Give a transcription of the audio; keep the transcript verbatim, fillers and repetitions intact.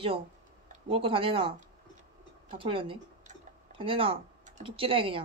먹을 거 다 내놔. 다 털렸네. 다 내놔. 도둑질해 그냥.